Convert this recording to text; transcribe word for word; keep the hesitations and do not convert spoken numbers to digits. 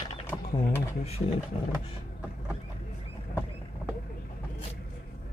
Comunque uscire.